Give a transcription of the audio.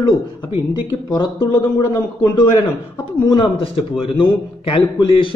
ഉള്ളൂ. അപ്പൊ ഇന്ത്യക്ക് പുറത്തുള്ളതും കൂടെ നമുക്ക് കൊണ്ടുവരണം. അപ്പൊ മൂന്നാമത്തെ സ്റ്റെപ്പ് വരുന്നു, കാൽക്കുലേഷൻ.